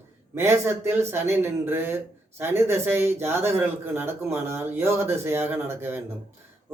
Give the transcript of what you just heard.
மேசத்தில் சனி நின்று சனி திசை ஜாதகர்களுக்கு நடக்குமானால் யோக திசையாக நடக்க வேண்டும்.